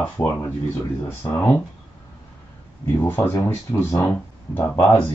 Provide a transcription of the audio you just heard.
A forma de visualização e vou fazer uma extrusão da base.